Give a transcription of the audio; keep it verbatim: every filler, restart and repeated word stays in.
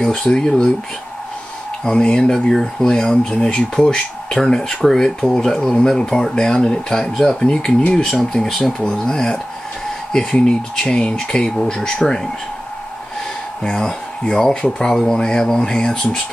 Goes through your loops on the end of your limbs, and as you push, turn that screw, it pulls that little middle part down and it tightens up. And you can use something as simple as that if you need to change cables or strings. Now, you also probably want to have on hand some